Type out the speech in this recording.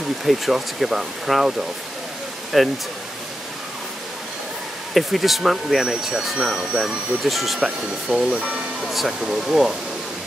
To be patriotic about and proud of. And if we dismantle the NHS now, then we're disrespecting the fallen of the Second World War.